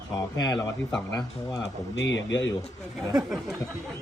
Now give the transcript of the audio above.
ขอแค่รางวัลที่2นะ เพราะว่าผมหนี้ยังเยอะอยู่นะ